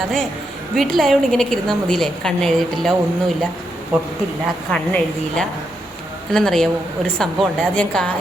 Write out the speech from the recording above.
അതെ, വീട്ടിലായതുകൊണ്ട് ഇങ്ങനെയൊക്കെ ഇരുന്നാൽ മതിയില്ലേ. കണ്ണെഴുതിയിട്ടില്ല, ഒന്നുമില്ല, ഒട്ടില്ല, കണ്ണെഴുതിയില്ല. എന്നറിയാമോ, ഒരു സംഭവം ഉണ്ട്. അത് ഞാൻ.